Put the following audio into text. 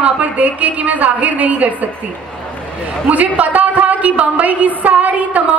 यहाँ पर देख के कि मैं जाहिर नहीं कर सकती। मुझे पता था कि बम्बई की सारी तमाम।